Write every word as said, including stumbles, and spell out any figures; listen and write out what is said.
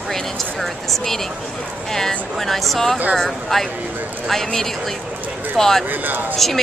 Ran into her at this meeting, and when I saw her, I, I immediately thought she may.